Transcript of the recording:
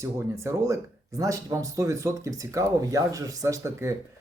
Сьогодні цей ролик, значить, вам 100% цікаво, як же ж все ж таки.